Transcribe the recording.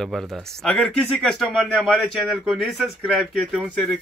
जबरदस्त। अगर किसी कस्टमर ने हमारे चैनल को नहीं सब्सक्राइब किए तो उनसे।